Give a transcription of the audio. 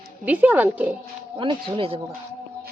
BC Haaland কে? অনেক ঝুলে যাবো গা।